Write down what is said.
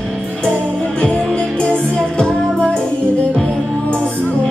Pero entiende que se acaba y debemos.